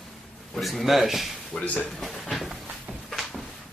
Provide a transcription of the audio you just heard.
It's mesh. What is it?